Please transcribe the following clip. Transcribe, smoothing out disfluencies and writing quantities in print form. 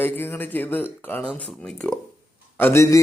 ലൈക്കും കൂടി ചെയ്ത് കാണാൻ ശ്രമിക്കുക. അതിഥി.